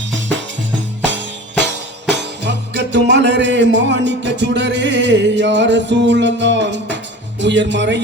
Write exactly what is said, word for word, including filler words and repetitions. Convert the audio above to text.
மக்கத்து மலரே மாணிக்க சுடரே யா ரசூலல்லாஹ் உயர்மறை.